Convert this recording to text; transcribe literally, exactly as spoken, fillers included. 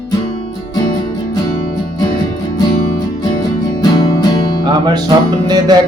আমার স্বপ্নে দেখা।